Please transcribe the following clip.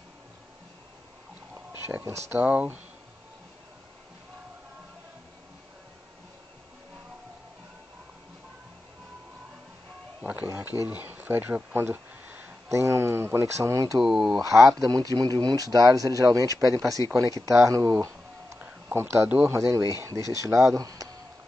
Check install. Ok, aqui ele pede pra quando tem uma conexão muito rápida, muitos dados, eles geralmente pedem para se conectar no computador, mas anyway, deixa este lado.